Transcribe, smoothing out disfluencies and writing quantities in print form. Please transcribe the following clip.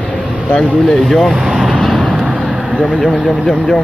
Так, Дуля, идем. Идем, идем, идем, идем, идем.